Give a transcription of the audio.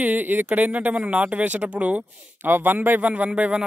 ఇది ఇక్కడ ఏంటంటే మనం నాటు వేసేటప్పుడు 1 by 1 1 by 1.